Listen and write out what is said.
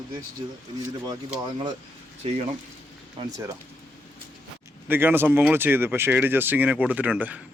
ഉദ്ദേശിച്ചത്. ഇനി ഇതിന്റെ ബാക്കി ഭാഗങ്ങൾ ചെയ്യണം, കാണിച്ചു തരാം. ഇതൊക്കെയാണ് സംഭവങ്ങൾ ചെയ്തത്. ഇപ്പോൾ ഷെയ്ഡ് ജസ്റ്റ് ഇങ്ങനെ കൊടുത്തിട്ടുണ്ട്.